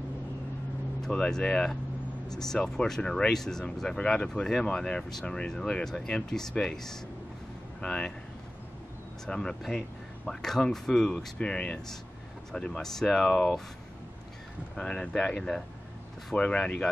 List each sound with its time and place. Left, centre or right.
1.0 s speech: centre
9.2 s speech: centre
11.3 s speech: centre
14.8 s speech: centre